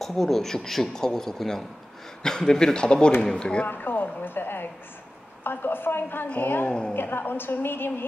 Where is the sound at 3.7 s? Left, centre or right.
Left.